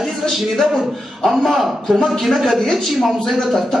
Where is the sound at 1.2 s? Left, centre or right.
Centre.